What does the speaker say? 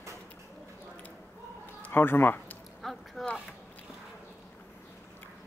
好吃吗？好吃。